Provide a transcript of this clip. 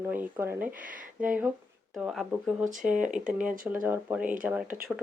ই করে নাই। যাই হোক, তো আব্বুকে হচ্ছে এতে নিয়ে চলে যাওয়ার পরে এই যে আমার একটা ছোট।